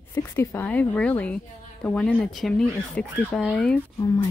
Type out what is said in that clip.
65? Really? The one in the chimney is 65? Oh my